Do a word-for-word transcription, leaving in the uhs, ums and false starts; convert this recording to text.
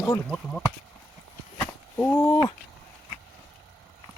คน มดมด โอ้.